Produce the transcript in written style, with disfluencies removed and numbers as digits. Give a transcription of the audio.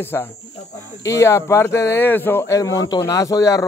Y aparte de eso, el montonazo de arroz.